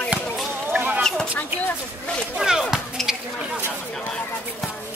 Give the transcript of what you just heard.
Anche ora.